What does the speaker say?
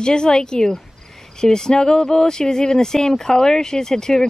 Just like you. She was snuggleable. She was even the same color. She just had two different